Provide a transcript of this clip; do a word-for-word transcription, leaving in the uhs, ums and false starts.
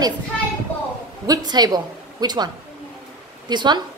Table. Which table? Which one? This one?